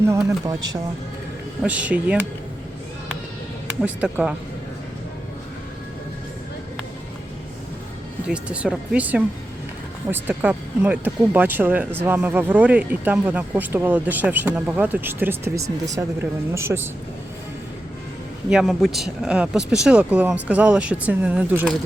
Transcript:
Не бачила. Ось ще є ось така. 248. Ось така, ми таку бачили з вами в Аврорі, і там вона коштувала дешевше набагато, 480 гривень. Ну, щось я, мабуть, поспішила, коли вам сказала, що ціни не дуже.